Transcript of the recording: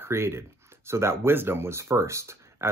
Created, so that wisdom was first.